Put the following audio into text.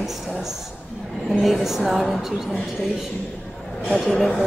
Against us. And lead us not into temptation, but deliver